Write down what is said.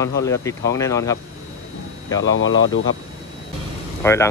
เพราะเรือติดท้องแน่นอนครับ เดี๋ยวเรามารอดูครับ ถอยหลัง